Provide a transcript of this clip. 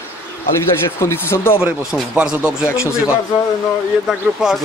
Ale widać, że w kondycji są dobre, bo są w bardzo dobrze, jak się nazywa. Bardzo, no, jedna grupa.